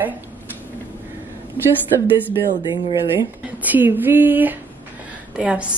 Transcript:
Just of this building, really. TV. They have